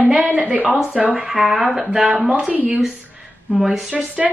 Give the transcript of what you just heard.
And then they also have the multi-use moisture stick.